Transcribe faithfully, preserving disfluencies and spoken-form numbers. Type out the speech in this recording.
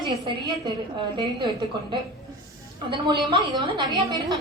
சரியா தெரி அஹ் தெரிந்து வைத்துக்கொண்டு அதன் மூலியமா இதை வந்து நிறைய பேருக்கு.